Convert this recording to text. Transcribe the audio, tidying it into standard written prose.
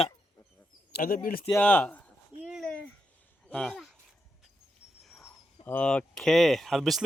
ಅದು ಬೀಳಿಸ್ತೀಯಾ? ಹಾಂ, ಓಕೆ. ಅದು ಬಿಸಿಲು.